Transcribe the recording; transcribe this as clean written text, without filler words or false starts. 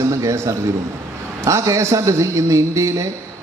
ഇന്നും KSRTCയിലുണ്ട്. ആ KSRTC ഇന്ന് ഇന്ത്യയിലെ